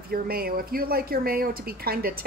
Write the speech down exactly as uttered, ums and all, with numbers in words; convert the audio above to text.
your mayo. If you like your mayo to be kinda